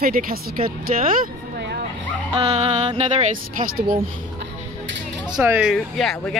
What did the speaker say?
De Cascadeur. No, there is, past the wall. So yeah, we're